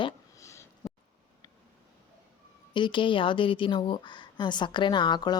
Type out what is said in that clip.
ಇದಕ್ಕೆ ಯಾವುದೇ ರೀತಿ ನಾವು ಸಕ್ಕರೆನ ಹಾಕೊಳ್ಳೋ.